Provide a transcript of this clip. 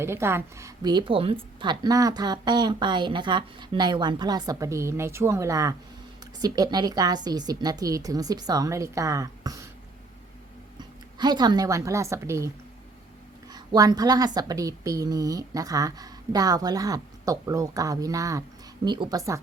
ด้วยการหวีผมผัดหน้าทาแป้งไปนะคะ ในวันพฤหัสบดีในช่วงเวลา 11นาฬิกา40 นาทีถึง 12นาฬิกา ให้ทำในวันพฤหัสบดี วันพฤหัสบดีปีนี้นะคะ ดาวพฤหัสตกโลกาวินาศมีอุปสรรค